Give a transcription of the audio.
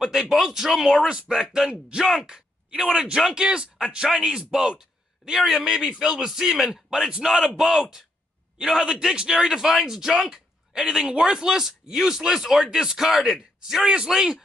But they both show more respect than junk. You know what a junk is? A Chinese boat. The area may be filled with semen, but it's not a boat. You know how the dictionary defines junk? Anything worthless, useless, or discarded. Seriously?